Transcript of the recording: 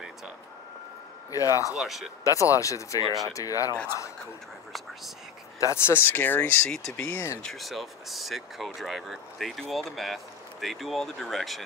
Time. Yeah. It's a lot of shit. That's a lot of shit to figure out, dude. I don't. That's why co-drivers are sick. That's a scary seat to be in. Get yourself a sick co-driver. They do all the math. They do all the direction.